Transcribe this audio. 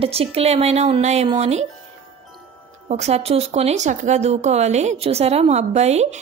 అంటే చిక్కులు ఏమైనా ఉన్నాయేమో అని ఒకసారి చూసుకొని చక్కగా దువ్వుకోవాలి. చూసారా, మా అబ్బాయి.